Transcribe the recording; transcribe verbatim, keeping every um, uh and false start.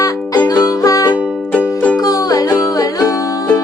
알로하 코알로알로.